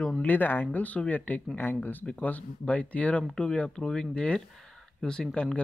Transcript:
Only the angles, so we are taking angles because by theorem 2 we are proving there using